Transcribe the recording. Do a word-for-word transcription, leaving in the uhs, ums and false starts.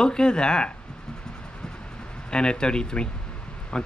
Look at that. And a thirty-three. On